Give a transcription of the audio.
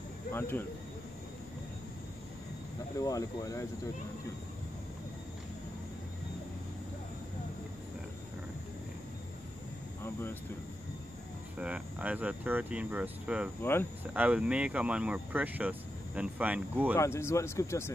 And 12. Not the one called Isaiah 13 and 12. And verse 12. So Isaiah 13 verse 12. Go on. So I will make a man more precious than fine gold. This is what the scripture says.